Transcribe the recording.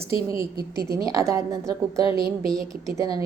ಸ್ಟೀಮಿಗೆ ಇಟ್ಟಿದ್ದೀನಿ. ಅದಾದ ನಂತರ ಕುಕ್ಕರಲ್ಲಿ ಏನು ಬೇಯಕ್ಕೆ ಇಟ್ಟಿದ್ದೆ ನಾನು.